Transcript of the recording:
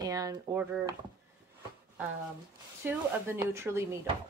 And ordered two of the new TrulyMe dolls.